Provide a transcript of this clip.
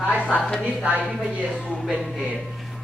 ท้ายสัตว์ชนิดใดที่พระเยซูเป็นเหตุ